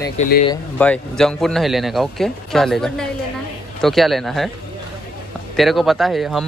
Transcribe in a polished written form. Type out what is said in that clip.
के लिए भाई जंक फूड नहीं लेने का, ओके? क्या लेगा? नहीं लेना है। तो क्या लेना है तेरे को पता है? हम।